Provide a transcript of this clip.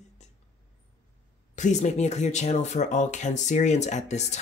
Please make me a clear channel for all Cancerians at this